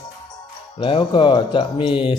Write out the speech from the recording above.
แล้วก็จะมี